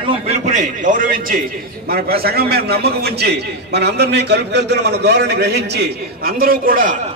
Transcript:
సంఘం పిలుపుని గౌరవించి మన సంఘం మీద నమ్మకం ఉంచి మన అందరినీ కలుపుకెళ్తున్న మన ధోరణి గ్రహించి అందరూ కూడా.